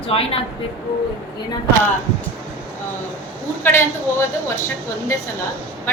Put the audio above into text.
Join ಆಗಬೇಕು ಏನಾದರೂ. ಊರ ಕಡೆ ಅಂತೂ ಹೋಗೋದು ವರ್ಷಕ್ಕೆ ಒಂದೇ ಸಲ. ಬಟ್.